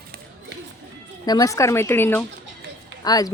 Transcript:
नमस्कार मैत्रिणींनो, आज.